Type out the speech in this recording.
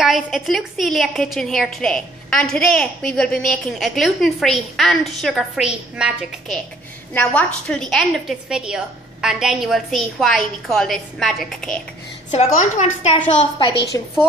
Guys, it's Luke's Coeliac Kitchen here today, and today we will be making a gluten-free and sugar-free magic cake. Now watch till the end of this video and then you will see why we call this magic cake. So we're going to want to start off by beating 4